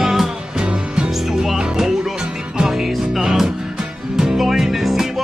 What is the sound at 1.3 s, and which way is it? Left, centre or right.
Music, centre.